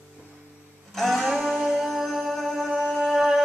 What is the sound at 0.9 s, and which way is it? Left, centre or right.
Music, centre.